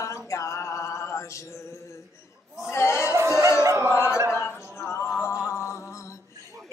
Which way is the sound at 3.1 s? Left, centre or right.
Right.